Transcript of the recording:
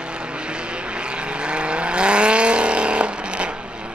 (no speech)